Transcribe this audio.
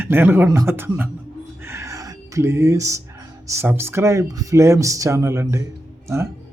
నేను కూడా నవ్వుతున్నాను. Please subscribe flames channel అండి.